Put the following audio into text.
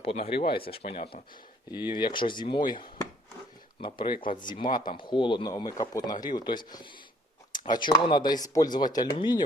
Капот нагрівається ж, понятно. І якщо зимою, наприклад, зима, там холодно, а ми капот нагріли, то есть, а чого треба використовувати алюміній?